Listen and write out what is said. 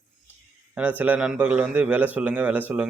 ஏன்னா சில நண்பர்கள் வந்து விலை சொல்லுங்கள், விலை சொல்லுங்கள்.